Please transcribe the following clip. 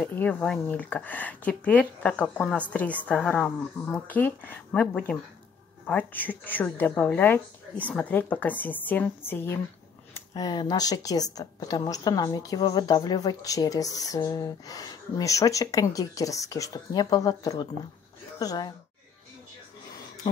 И ванилька. Теперь, так как у нас 300 грамм муки, мы будем по чуть-чуть добавлять и смотреть по консистенции наше тесто, потому что нам ведь его выдавливать через мешочек кондитерский, чтобы не было трудно. Продолжаем.